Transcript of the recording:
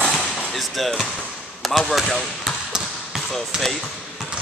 Is my workout for faith.